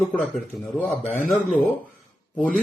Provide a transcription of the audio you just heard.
కూడా పెడుతున్నారు. ఆ బ్యానర్ లో పోలీస్.